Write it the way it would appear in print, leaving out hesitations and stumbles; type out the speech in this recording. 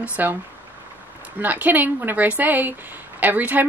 So I'm not kidding whenever I say every time